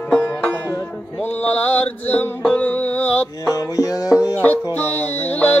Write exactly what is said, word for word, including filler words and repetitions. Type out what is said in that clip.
Mollalar jim bo'lib ketdilar.